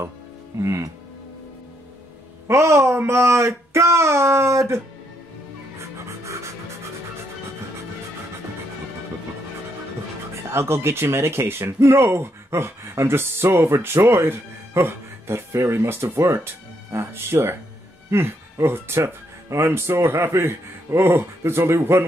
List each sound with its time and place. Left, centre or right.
0.6 s speech: right
2.4 s speech: right
5.8 s music: right
10.5 s speech: right